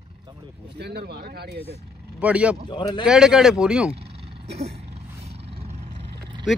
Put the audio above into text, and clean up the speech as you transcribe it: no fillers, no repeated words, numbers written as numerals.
बढ़िया केड़े केड़े पूरी हूँ।